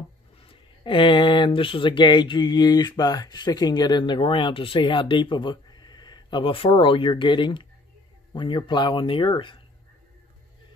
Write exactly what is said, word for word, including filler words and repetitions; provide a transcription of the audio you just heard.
And this is a gauge you use by sticking it in the ground to see how deep of a, of a furrow you're getting when you're plowing the earth.